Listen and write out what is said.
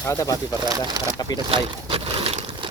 Barada, bati barada. Para kape na tayo.